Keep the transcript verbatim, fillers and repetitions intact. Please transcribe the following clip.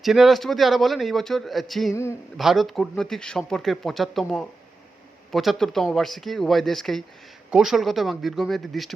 চীনের রাষ্ট্রপতি আরও বলেন, এই বছর চীন ভারত কূটনৈতিক সম্পর্কের পঁচাত্তম পঁচাত্তরতম বার্ষিকী। উভয় দেশকেই কৌশলগত এবং দীর্ঘমেয়াদী দৃষ্টি।